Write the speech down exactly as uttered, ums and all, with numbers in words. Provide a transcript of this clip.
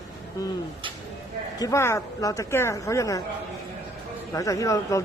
อืม คิดว่าเราจะแก้เขายังไง หลังจากที่เราเรา